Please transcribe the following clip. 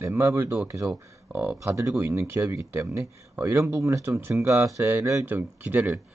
넷마블도 계속 봐드리고 있는 기업이기 때문에 이런 부분에서 좀 증가세를 좀 기대를